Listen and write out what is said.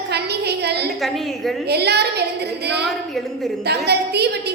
கன்னிகைகள் அந்த கன்னிகைகள் எல்லாரும் எழுந்திருந்து எல்லாரும் எழுந்திருந்து தங்கள் தீவட்டிகளை.